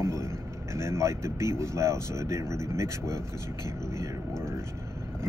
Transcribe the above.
And then like the beat was loud, so it didn't really mix well because you can't really hear the words.